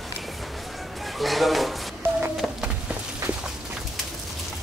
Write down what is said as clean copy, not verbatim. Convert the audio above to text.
Ko.